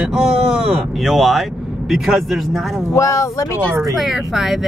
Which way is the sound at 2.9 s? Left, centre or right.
Left.